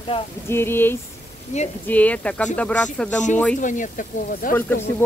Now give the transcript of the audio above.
Где рейс, Нет, где это, как добраться домой. Чувства нет такого, да? Сколько всего.